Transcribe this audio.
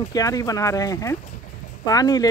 क्यारी बना रहे हैं, पानी ले।